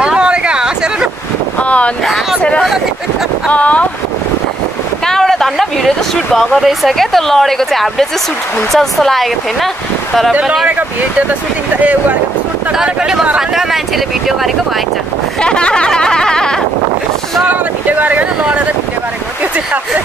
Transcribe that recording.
लडेको हाँसेर। हाँसेर। कहाँबाट धन्न भिडियो चाहिँ सुट भएको रहेछ क्या, त्यो लडेको चाहिँ हामीले चाहिँ सुट हुन्छ जस्तो लागेको थिएन, तर पनि लडेको भिडियो त सुटिङ त ए उ गरेको सुट त तर पनि म खतरा मान्छेले भिडियो गरेको भएछ। लडेर भिडियो गरेको होइन, लडेर भिडियो गरेको त्यो चाहिँ।